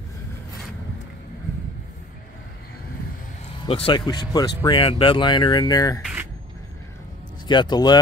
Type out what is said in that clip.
Looks like we should put a spray-on bed liner in there. It's got the